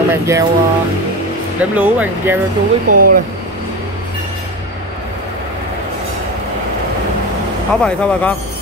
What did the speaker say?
Bàn giao đếm lúa, bàn giao cho chú với cô này. Có vậy thôi bà con.